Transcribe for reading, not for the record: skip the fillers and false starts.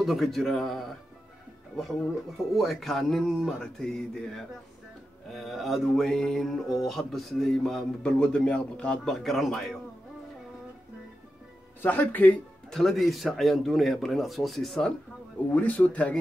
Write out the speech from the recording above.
30-ka jira wuxuu u ekaa nin maaragtay dee aada u weyn oo hadba siday balwadda miyaa maqaadba garan maayo. Saaxiibkay taladiisa ayaan doonayaa bal inaad soo siisaan oo weli soo taagan.